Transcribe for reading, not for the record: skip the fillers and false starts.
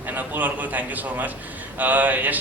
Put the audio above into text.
And Apoorv ಅವ್ರಿಗೂ thank you so much. Yash.